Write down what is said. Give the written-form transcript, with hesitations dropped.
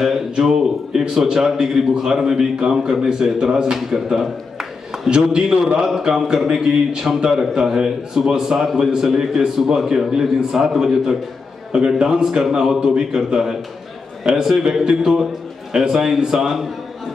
है, जो 104 डिग्री बुखार में भी काम करने से एतराज़ नहीं करता, जो दिन और रात काम करने की क्षमता रखता है, सुबह 7 बजे से लेकर सुबह के अगले दिन 7 बजे तक अगर डांस करना हो तो भी करता है। ऐसे व्यक्तित्व, ऐसा इंसान।